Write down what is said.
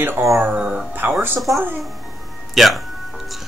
Our power supply? Yeah.